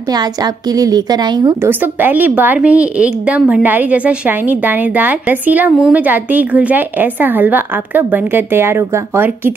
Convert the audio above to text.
मैं आज आपके लिए लेकर आई हूँ। दोस्तों पहली बार में ही एकदम भंडारी जैसा शाइनी दानेदार रसीला मुंह में जाते ही घुल जाए ऐसा हलवा आपका बनकर तैयार होगा। और कितनी